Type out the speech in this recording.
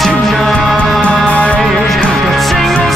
Tonight, not single.